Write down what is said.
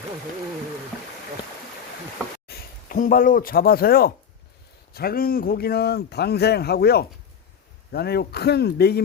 통발로 잡아서요. 작은 고기는 방생하고요. 그 다음에 요 큰 메기.